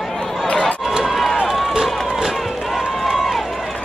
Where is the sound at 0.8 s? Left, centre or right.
Centre.